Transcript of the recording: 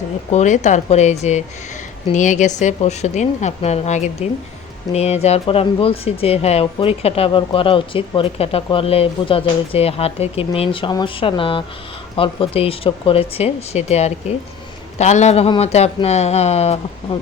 করে তারপরে এই যে নিয়ে গেছে পরশু দিন, আপনার আগের দিন নিয়ে যাওয়ার পর আমি বলছি যে হ্যাঁ, পরীক্ষাটা আবার করা উচিত, পরীক্ষাটা করলে বোঝা যাবে যে হার্টের কি মেইন সমস্যা না অল্পতে স্ট্রোক করেছে, সেটা আর কি। তা আল্লাহর রহমতে আপনার।